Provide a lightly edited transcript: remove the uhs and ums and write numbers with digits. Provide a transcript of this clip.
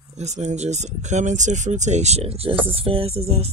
It's going to just come into fruition just as fast as I